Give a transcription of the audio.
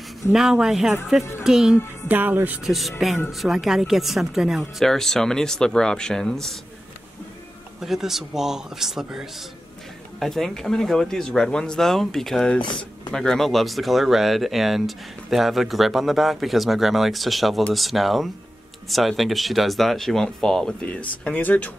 Now I have $15 to spend, so I got to get something else. There are so many slipper options. Look at this wall of slippers. I think I'm going to go with these red ones though, because my grandma loves the color red and they have a grip on the back because my grandma likes to shovel the snow. So I think if she does that, she won't fall with these. And these are